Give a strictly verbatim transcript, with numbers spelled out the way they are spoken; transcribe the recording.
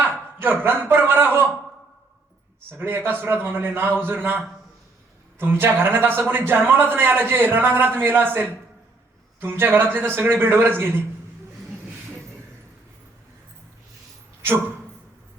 जो रण पर मरा हो? सगळे एका सुरात म्हणाले, ना हुजूर ना, तुमच्या घराण्यात असं कोणी जन्मालाच नाही आलं जे रणांगणात मेला असेल. तुमच्या घरातले तर सगळे बेडवरच गेले. चुप.